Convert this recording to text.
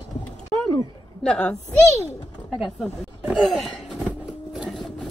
Nuh-uh. See. I got something.